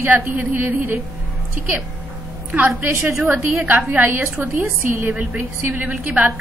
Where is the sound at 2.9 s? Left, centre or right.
Right.